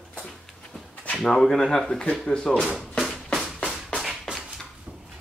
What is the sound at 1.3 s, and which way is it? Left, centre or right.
Speech, centre.